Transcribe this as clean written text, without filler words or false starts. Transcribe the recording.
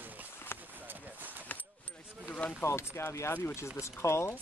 I skied a run called Scabby Abbey, which is this col.